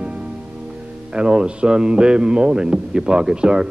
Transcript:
And on a Sunday morning, your pockets are